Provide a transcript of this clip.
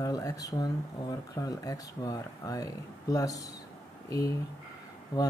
Curl x1 over curl x bar I plus a1.